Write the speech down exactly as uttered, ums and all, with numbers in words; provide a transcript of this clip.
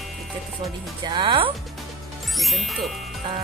Okey, kertas warna hijau. Okey, bentuk.